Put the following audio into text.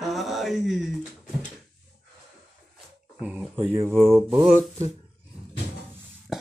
Ai. Hoje eu vou botar.